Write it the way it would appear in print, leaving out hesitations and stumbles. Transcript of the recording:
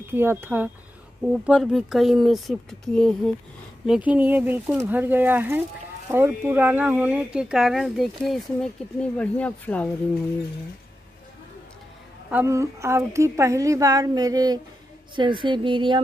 किया था, ऊपर भी कई में शिफ्ट किए हैं, लेकिन ये बिल्कुल भर गया है और पुराना होने के कारण देखिए इसमें कितनी बढ़िया फ्लावरिंग हुई है। अब की पहली बार मेरे सेंसेबीरिया।